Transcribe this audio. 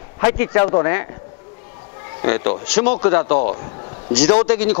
入っていっちゃうとね、種目だと自動的に。